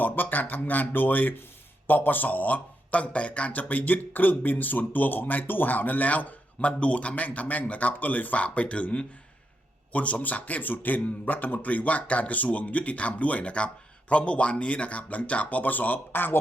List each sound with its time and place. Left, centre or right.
0.0 s a man's voice: left